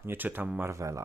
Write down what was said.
Nie czytam Marvela.